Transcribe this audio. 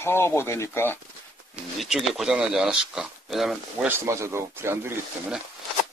파워보드니까 이쪽에 고장나지 않았을까. 왜냐하면 OS 맞아도 불이 안 들어오기 때문에.